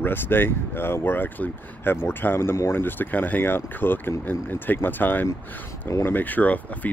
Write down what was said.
Rest day where I actually have more time in the morning just to kind of hang out and cook and take my time. I want to make sure I feed.